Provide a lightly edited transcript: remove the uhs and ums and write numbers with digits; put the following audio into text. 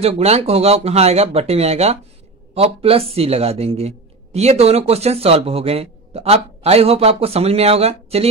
जो गुणांक होगा वो कहाँ आएगा, बटे में आएगा, और प्लस सी लगा देंगे। ये दोनों क्वेश्चन सॉल्व हो गए। तो आप I hope आपको समझ में आएगा। चलिए।